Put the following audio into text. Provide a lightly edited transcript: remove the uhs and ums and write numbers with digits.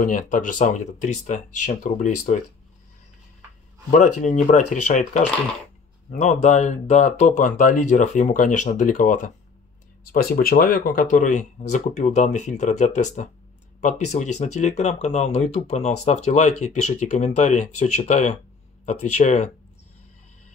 Так же самое где-то 300 с чем-то рублей стоит. Брать или не брать решает каждый. Но до топа, до лидеров ему, конечно, далековато. Спасибо человеку, который закупил данный фильтр для теста. Подписывайтесь на телеграм-канал, на YouTube канал, ставьте лайки, пишите комментарии, все читаю, отвечаю.